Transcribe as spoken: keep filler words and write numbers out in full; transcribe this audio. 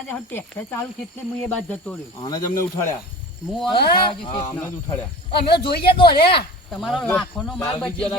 Tractor ચાલુ છે એટલે હું એ બાદ જતો રહ્યો. આને જ અમને ઉઠાડ્યા. હું આને ખાવા ગયો શેઠને. હા, અમને જ ઉઠાડ્યા. અમે તો જોઈએ તો રે. તમારો લાખોનો માલ બચી.